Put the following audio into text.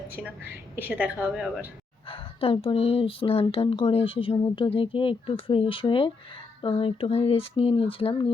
পারছি না, এসে দেখা হবে আবার। তারপরে স্নান টান করে এসে সমুদ্র থেকে একটু ফ্রেশ হয়ে একটুখানি রেস্ট নিয়ে নিয়েছিলাম।